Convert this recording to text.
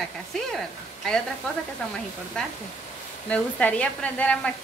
Acá sí, ¿verdad? Hay otras cosas que son más importantes. Me gustaría aprender a maquillar.